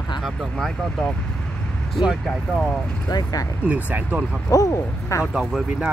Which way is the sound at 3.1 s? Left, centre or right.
Left.